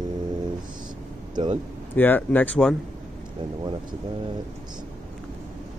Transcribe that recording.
Is Dylan. Yeah, next one. Then the one after that.